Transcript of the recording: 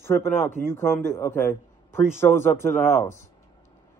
Tripping out. Can you come to... Okay. Priest shows up to the house.